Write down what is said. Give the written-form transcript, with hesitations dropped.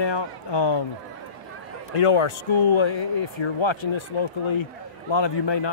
Out. You know, our school, if you're watching this locally, a lot of you may not.